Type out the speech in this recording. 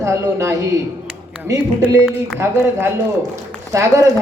झालो नाही, मी फुटलेली घागर झालो, सागर.